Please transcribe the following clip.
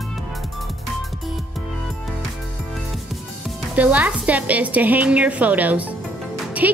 The last step is to hang your photos. Take